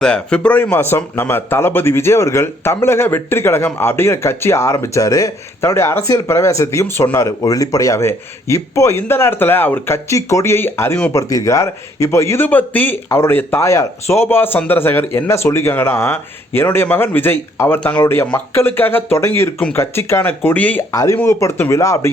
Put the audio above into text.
பிப்ரவரி மாதம் நம்ம தளபதி விஜய் அவர்கள் தமிழக வெற்றி கழகம் அப்படிங்கிற கட்சியை ஆரம்பித்தார். தன்னுடைய அரசியல் பிரவேசத்தையும் சொன்னார் வெளிப்படையாகவே. இப்போ இந்த நேரத்தில் அவர் கட்சி கொடியை அறிமுகப்படுத்தியிருக்கிறார். இப்போ இது பற்றி அவருடைய தாயார் சோபா சந்திரசேகர் என்ன சொல்லியிருக்காங்கன்னா, என்னுடைய மகன் விஜய் அவர் தங்களுடைய மக்களுக்காக தொடங்கி இருக்கும் கட்சிக்கான கொடியை அறிமுகப்படுத்தும் விழா.